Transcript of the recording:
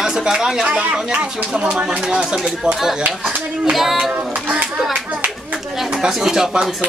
Nah, sekarang yang ulang tahunnya dicium sama mamahnya sambil dipoto ya. Kasih ucapan.